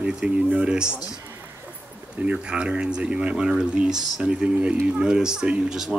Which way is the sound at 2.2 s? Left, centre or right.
Right.